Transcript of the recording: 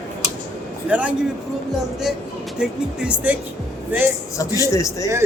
Herhangi bir problemde teknik destek ve satış desteği. Evet.